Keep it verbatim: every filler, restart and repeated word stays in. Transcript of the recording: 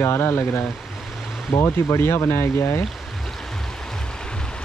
प्यारा लग रहा है, बहुत ही बढ़िया बनाया गया है।